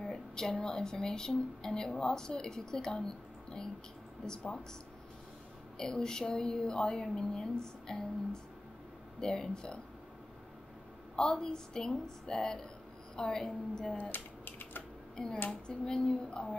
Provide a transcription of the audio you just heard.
General information, and it will also, if you click on like this box, it will show you all your minions and their info. All these things that are in the interactive menu are